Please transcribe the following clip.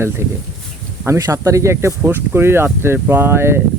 থেকে। আমি 7 তারিখে একটা পোস্ট করি রাত্রে প্রায়।